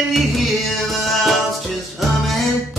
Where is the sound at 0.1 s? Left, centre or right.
Centre.